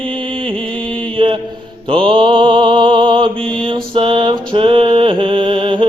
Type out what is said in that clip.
Тобі все вчиню.